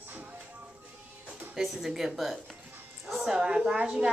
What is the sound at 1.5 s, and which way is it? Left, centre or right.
A woman's voice, centre.